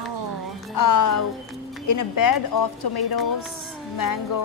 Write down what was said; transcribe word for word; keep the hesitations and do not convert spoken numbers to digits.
Uh, in a bed of tomatoes, mango,